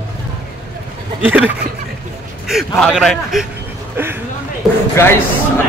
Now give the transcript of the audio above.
ये देख, भाग रहा है। गाइस।